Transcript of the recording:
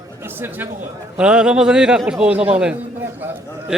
Isır çabuk ol. Ha, Ramazan iyi kalkmış bu sabahleyin.